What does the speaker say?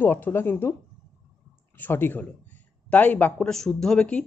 অর্থটা কিন্তু সঠিক হলো। তাই বাক্যটা শুদ্ধ হবে কি?